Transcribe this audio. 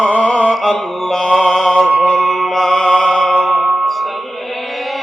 আল্লাহুম্মা।